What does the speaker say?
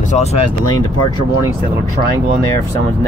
This also has the lane departure warnings, that little triangle in there if someone's